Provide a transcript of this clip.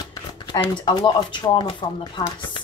And a lot of trauma from the past.